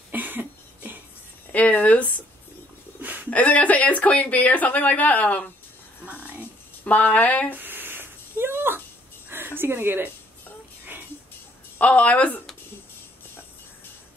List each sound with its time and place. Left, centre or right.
0.1 s cough: right
1.5 s speech: left
3.0 s a sound: right
3.3 s speech: left
6.0 s music: right
6.8 s speech: left
7.5 s a sound: right
11.8 s speech: left